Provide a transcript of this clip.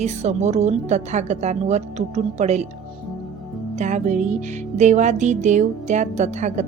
समोरून तथागतांवर तुटून पडेल. त्यावेळी देवाधिदेव त्या तथागतांना.